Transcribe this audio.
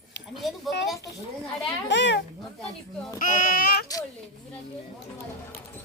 అని ఎందుకు బొగ్గులేస్తావు?